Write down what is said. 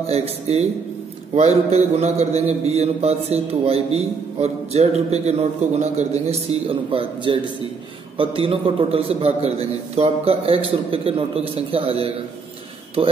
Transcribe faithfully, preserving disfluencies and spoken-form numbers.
X ए, Y रुपए के गुना कर देंगे बी अनुपात से तो वाई बी, और जेड रुपए के नोट को गुना कर देंगे सी अनुपात जेड सी, और तीनों को टोटल से भाग कर देंगे तो आपका एक्स रुपए के नोटों की संख्या आ जाएगा। तो।